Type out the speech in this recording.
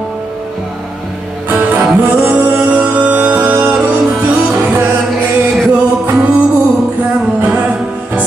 Meruntuhkan egoku bukanlah.